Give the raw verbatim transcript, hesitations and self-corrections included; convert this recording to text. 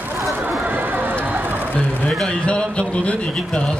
네, 내가 이 사람 정도는 이긴다.